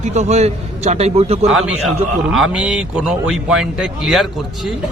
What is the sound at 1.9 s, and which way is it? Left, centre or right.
A man's voice, centre.